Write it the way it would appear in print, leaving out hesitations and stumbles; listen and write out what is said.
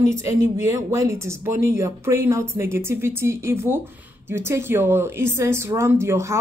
It anywhere while it is burning. You are praying out negativity, evil. You take your incense round your house.